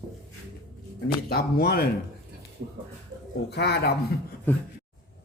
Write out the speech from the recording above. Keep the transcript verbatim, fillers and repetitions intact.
อันนี้ตับหัวเลยนะ โอ้ข้าดำ